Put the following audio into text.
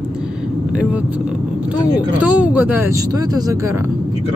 И вот кто угадает, что это за гора?